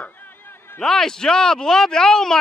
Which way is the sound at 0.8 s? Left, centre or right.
Centre.